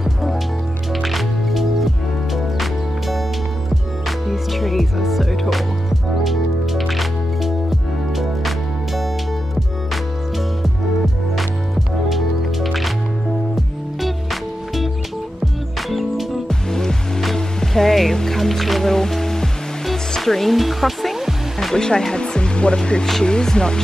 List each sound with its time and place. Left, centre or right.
0.0 s music: centre
4.3 s music: centre
12.1 s music: centre
14.0 s music: centre
15.9 s music: centre
16.4 s music: centre
21.7 s speech: left